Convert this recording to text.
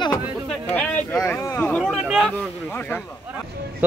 তো।